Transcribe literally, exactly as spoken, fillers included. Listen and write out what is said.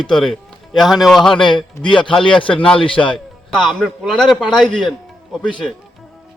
ভিতরে এহানে ওহানে দিয়া খালি একসের নালিশায়। আপনার পোলাডারে পাঠাই দিয়েন অফিসে।